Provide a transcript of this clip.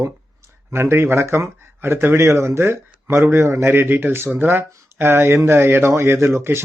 நன்றி, வணக்கம். அடுத்த வீடியோவில் வந்து மறுபடியும் நிறைய டீட்டெயில்ஸ் வந்து எந்த இடம், எது லொக்கேஷன்.